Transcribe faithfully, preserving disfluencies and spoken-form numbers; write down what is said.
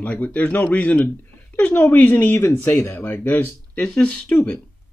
Like, there's no reason to, there's no reason to even say that. Like, there's, it's just stupid.